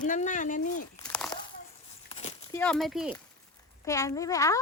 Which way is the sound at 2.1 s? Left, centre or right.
Centre.